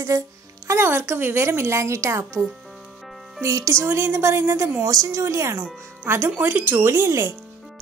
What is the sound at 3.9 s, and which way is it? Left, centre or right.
Speech, right.